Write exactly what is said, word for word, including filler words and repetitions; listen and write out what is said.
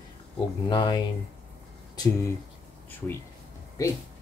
ug nine two three. Okay.